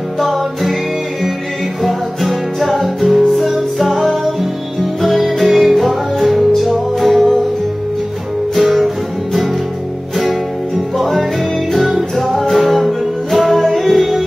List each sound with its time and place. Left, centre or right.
0.2 s music: centre
1.8 s music: centre
8.5 s music: centre
11.0 s music: centre